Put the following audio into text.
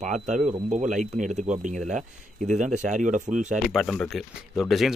பார்த்தாவே ரொம்பவும் லைக் பண்ணி எடுத்துக்கோ அப்படிங்கிறதுல. இதுதான் இந்த சாரியோட full saree pattern இருக்குது. இதோட டிசைன்ஸ்.